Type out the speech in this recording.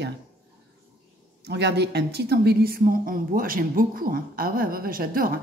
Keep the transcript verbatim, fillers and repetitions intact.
Regardez, un petit embellissement en bois. J'aime beaucoup. Hein. Ah ouais, ouais, ouais, j'adore. Hein.